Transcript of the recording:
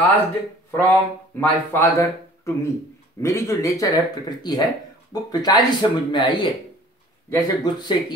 Passed from my father to me. मेरी जो nature है, प्रकृति है, वो पिताजी से मुझ में आई है। जैसे गुस्से की।